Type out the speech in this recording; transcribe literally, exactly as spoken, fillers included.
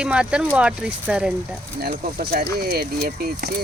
మాత్రం వాటర్ ఇస్తారంట. నెలకు ఒక్కసారి డిఏపి ఇచ్చి.